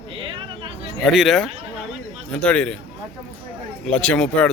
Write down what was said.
అడిగిరా? ఎంత అడిగిరే? 1,30,000.